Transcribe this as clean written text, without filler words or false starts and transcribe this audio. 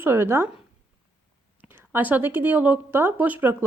Soruda aşağıdaki diyalogda boş bırakılan